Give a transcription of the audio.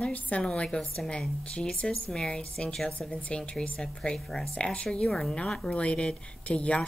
Son, Holy Ghost, Amen. Jesus, Mary, St. Joseph, and St. Teresa, pray for us. Asher, you are not related to